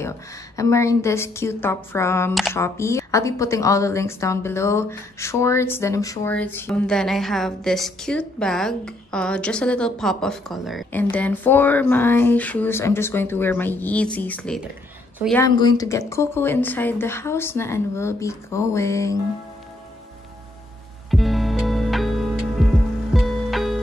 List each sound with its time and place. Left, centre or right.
0.6 s a woman's voice: centre
15.4 s speech: centre
21.1 s music: centre